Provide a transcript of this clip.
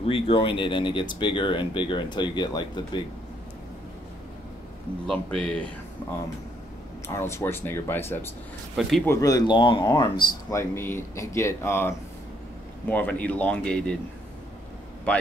Regrowing it, and it gets bigger and bigger until you get like the big lumpy Arnold Schwarzenegger biceps. But people with really long arms like me get more of an elongated